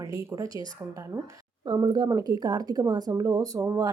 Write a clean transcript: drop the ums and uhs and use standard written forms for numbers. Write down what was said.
మళ్ళీ కూడా చేసుకుంటాను. మామూలుగా మనకి కార్తీక మాసంలో సోమవారం.